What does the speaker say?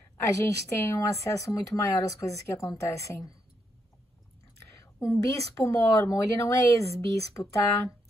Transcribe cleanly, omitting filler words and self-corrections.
A gente tem um acesso muito maior às coisas que acontecem. Um bispo mórmon, ele não é ex-bispo, tá?